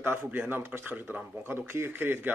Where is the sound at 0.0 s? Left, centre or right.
Right.